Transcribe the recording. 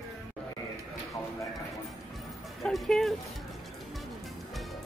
How cute.